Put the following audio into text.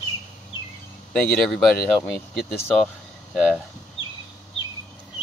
Thank you to everybody to help me get this off.